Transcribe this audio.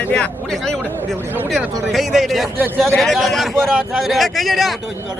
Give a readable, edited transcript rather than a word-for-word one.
கையடா.